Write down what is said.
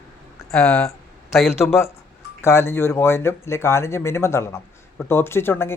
തയ്യൽ തുമ്പ് കാലിഞ്ച് ഒരു പോയിൻറ്റും ഇല്ലെങ്കിൽ കാലിഞ്ച് മിനിമം തള്ളണം. ഇപ്പോൾ ടോപ്പ് സ്റ്റിച്ച് ഉണ്ടെങ്കിൽ.